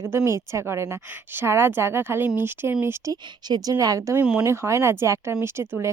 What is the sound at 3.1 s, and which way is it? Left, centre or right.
Speech, right.